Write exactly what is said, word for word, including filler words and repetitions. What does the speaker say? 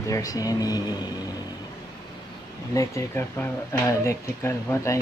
There's any electrical power, uh, electrical what I.